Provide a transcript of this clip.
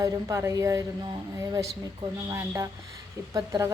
പറയുമായിരുന്നു, വിഷമിക്കൊന്നും വേണ്ട, ഇപ്പം ഇത്ര.